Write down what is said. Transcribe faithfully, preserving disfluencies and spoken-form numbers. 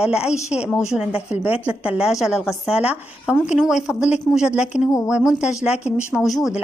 لأي شيء موجود عندك في البيت، للثلاجة، للغسالة. فممكن هو يفضل لك موجد لكن هو منتج لكن مش موجود.